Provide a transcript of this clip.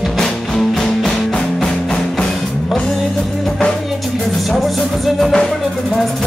Underneath the feet of all the intricate shower circles in an orbit of the last.